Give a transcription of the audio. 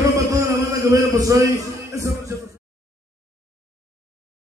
Para toda la banda que viene pues hoy, esta noche.